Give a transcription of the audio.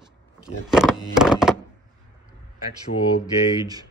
Get the actual gauge.